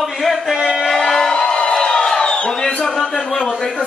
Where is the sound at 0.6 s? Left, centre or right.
Centre.